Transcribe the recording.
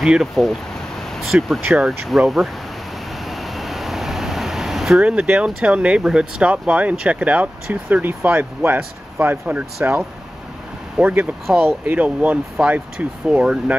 Beautiful supercharged Rover. If you're in the downtown neighborhood, stop by and check it out, 235 West, 500 South, or give a call, 801-524-94.